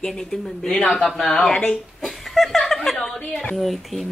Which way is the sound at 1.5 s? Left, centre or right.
Centre.